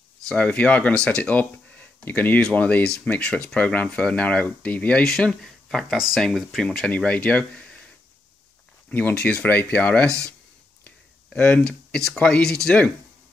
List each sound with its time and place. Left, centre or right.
0.3 s speech: centre
5.0 s speech: centre
7.0 s speech: centre
9.1 s speech: centre
11.3 s speech: centre